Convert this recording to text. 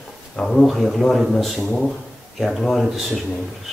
A honra e a glória de Nosso Senhor e a glória dos seus membros.